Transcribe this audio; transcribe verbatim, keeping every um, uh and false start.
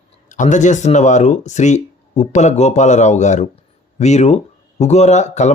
అందజేస్తున్న వారు శ్రీ ఉప్పల గోపాలరావు గారు. వీరు ఉగోర కలం.